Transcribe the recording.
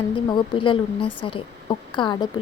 మంది మగపిల్లలు ఉన్నా సరే ఒక్క ఆడపిల్ల.